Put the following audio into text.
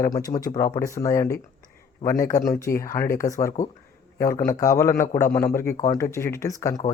మంచి మంచి ప్రాపర్టీస్ ఉన్నాయండి. 1 ఏకర్ నుంచి 100 ఏకర్స్ వరకు. ఎవరికైనా కావాలన్నా కూడా మా నెంబర్కి కాంటాక్ట్ చేసి డీటెయిల్స్ కనుక్కోవచ్చు.